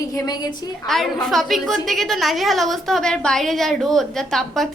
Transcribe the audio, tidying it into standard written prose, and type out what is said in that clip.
ঘেমে গেছি। আর শপিং করতে গিয়ে তো নাজেহাল অবস্থা হবে, আর বাইরে যা রোদ, যা তাপমাত্রা।